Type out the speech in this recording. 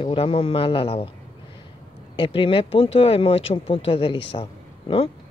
Aseguramos más la labor. El primer punto hemos hecho un punto deslizado, ¿no?